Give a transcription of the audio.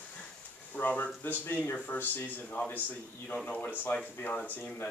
Robert, this being your first season, obviously you don't know what it's like to be on a team that